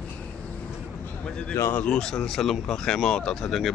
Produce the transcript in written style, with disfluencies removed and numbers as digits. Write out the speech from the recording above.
जहाँ हजूर सल्लल्लाहु अलैहि वसल्लम का ख़ैमा होता था जंग।